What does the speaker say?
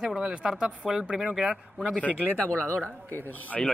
Bueno, del startup fue el primero en crear una bicicleta voladora, que dices, Ahí lo